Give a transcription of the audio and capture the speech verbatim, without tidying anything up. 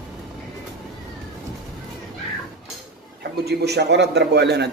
تحبوا تجيبوا الشاقوره تضربوها لهنا.